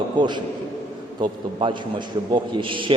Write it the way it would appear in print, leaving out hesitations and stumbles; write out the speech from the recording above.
Кошиків. Тобто бачимо, що Бог є.